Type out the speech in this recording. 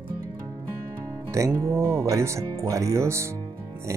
Tengo varios acuarios.